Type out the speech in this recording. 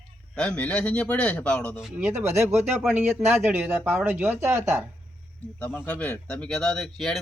તમે મેલ્યો છે, અહીંયા પડ્યો છે પાવડો તો. અહીંયા તો બધે ગોત્યો પણ અહીંયા ના જડ્યો. તાર પાવડો જો છે તાર. તમને ખબર, તમે કહેતા હતા કે શિયાળી.